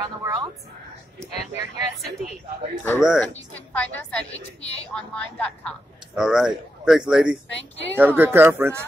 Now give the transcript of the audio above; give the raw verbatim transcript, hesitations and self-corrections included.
Around the world, and we are here at SIMD. All right. And you can find us at H P A online dot com. All right. Thanks, ladies. Thank you. Have a good conference.